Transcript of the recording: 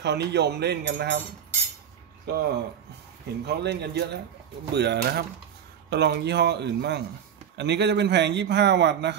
เขานิยมเล่นกันนะครับ ก็เห็นเขาเล่นกันเยอะแล้วเบื่อนะครับ ก็ลองยี่ห้ออื่นมั่ง อันนี้ก็จะเป็นแผง 25 วัตต์นะ